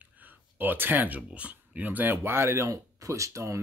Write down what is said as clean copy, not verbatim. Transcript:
Or tangibles. You know what I'm saying? Why they don't push on